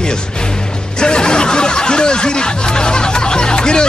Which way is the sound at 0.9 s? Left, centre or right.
Left.